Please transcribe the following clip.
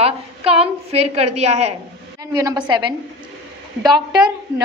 काम फिर कर दिया है। View number 7, doctor.